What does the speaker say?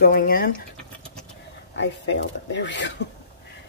Going in. I failed. There we go.